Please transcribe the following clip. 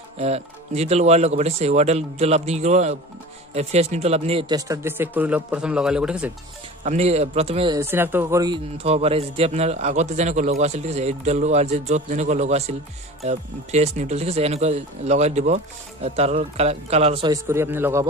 যিডাল ৱায়াৰ লগাব, ঠিক আছে, ৱায়াৰডাল দুডাল আপুনি কি কৰিব, ফেচ নিউট্ৰেল আপুনি টেষ্টাৰ দি চেক কৰি লওক, প্ৰথম লগাই ল'ব, ঠিক আছে। আপুনি প্ৰথমে চিনাক্ত কৰি থ'ব পাৰে, যেতিয়া আপোনাৰ আগতে যেনেকৈ লগোৱা আছিল, ঠিক আছে, এই দুডাল ৱায়াৰ যে য'ত যেনেকৈ লগোৱা আছিল ফেচ নিউট্ৰেল, ঠিক আছে, এনেকৈ লগাই দিব, তাৰ কালাৰ চইচ কৰি আপুনি লগাব।